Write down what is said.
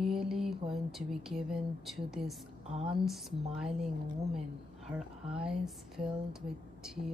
Really going to be given to this unsmiling woman? Her eyes filled with tears.